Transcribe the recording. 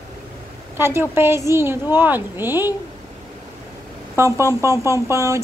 Cadê o pezinho do Oliver, hein? Pão, pão, pão, pão, pão.